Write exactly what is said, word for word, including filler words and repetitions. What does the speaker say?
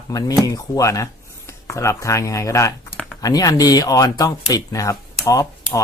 มันไม่มีขั้วนะ สลับทางยังไงก็ได้ อันนี้อันดี on ต้องติดนะครับ off.